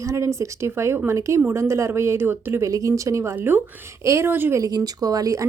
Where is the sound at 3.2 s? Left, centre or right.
Right.